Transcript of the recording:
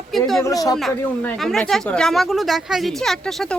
কিন্তু ওগুলো সবটারই ওড়না একদম matching আমরা জাস্ট করা আছে। জামাগুলো দেখাই দিচ্ছি, একটার সাথে।